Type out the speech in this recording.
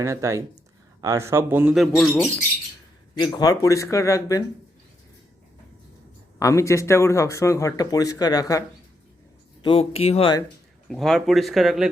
না তাই। আর সব বন্ধুদের বলবো যে ঘর পরিষ্কার রাখবেন। আমি চেষ্টা করি সবসময় ঘরটা পরিষ্কার রাখার। তো কী হয়, ঘর পরিষ্কার রাখলে।